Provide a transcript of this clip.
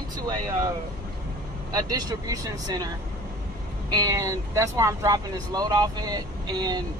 To a distribution center, and that's where I'm dropping this load off at. And